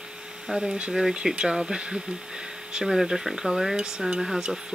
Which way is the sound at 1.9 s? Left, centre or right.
Right.